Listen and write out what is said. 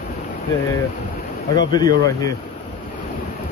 Yeah. I got video right here.